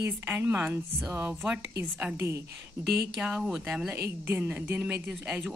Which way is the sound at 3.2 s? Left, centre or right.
Centre.